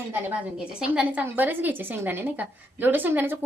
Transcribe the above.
शेंगदाणे भाजून घ्यायचे. शेंगदाणे चांगले बरेच घ्यायचे शेंगदाणे नाही का, जेवढे शेंगदाण्याचं.